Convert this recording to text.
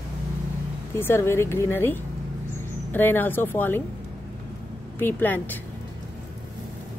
These are very greenery. Rain also falling. Pea plant.